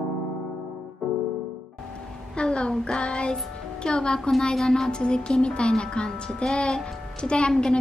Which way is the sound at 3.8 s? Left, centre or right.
Left.